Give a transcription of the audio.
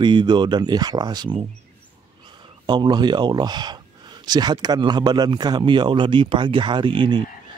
Ridho dan ikhlasmu. Allah ya Allah, sehatkanlah badan kami ya Allah di pagi hari ini.